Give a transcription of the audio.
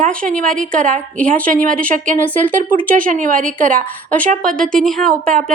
ह्या शनिवारी करा, ह्या शनिवारी शक्य नसेल तर पुढच्या शनिवारी करा. अशा पद्धतीने हा उपाय आपल्याला.